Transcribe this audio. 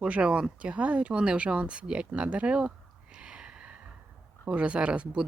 Уже он тягають, вони вже он сидять на деревах. Уже зараз буде.